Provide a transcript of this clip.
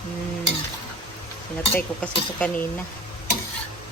Pinatay ko kasi ito kanina.